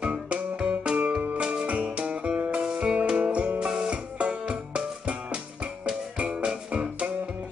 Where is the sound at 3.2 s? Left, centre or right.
Right.